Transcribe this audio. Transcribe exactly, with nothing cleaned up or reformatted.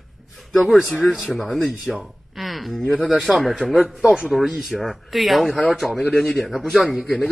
吊柜其实挺难的一项，嗯，因为它在上面，整个到处都是异形，对呀。然后你还要找那个连接点，它不像你给那个。